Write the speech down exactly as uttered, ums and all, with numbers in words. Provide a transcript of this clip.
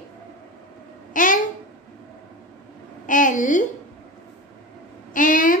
L L M.